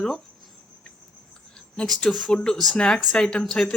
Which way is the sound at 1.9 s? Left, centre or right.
Centre.